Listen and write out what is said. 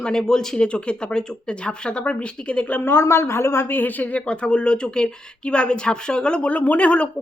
মানে বলছিলে চোখের, তারপরে চোখটা ঝাপসা, তারপরে বৃষ্টিকে দেখলাম নর্মাল ভালোভাবে হেসে যে কথা বললো, চোখের কীভাবে ঝাপসা হয়ে গেলো, বললো মনে হলো।